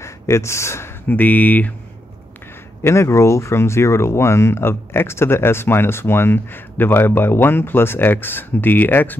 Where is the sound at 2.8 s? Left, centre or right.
Left.